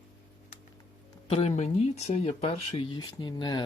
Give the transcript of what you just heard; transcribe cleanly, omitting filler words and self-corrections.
При мені це є перший їхній.